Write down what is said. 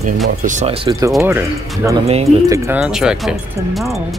Being more precise with the order. You know what I mean? With the contractor. To know.